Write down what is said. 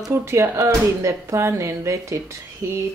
Put your oil in the pan and let it heat.